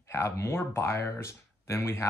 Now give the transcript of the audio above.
have more buyers than we have.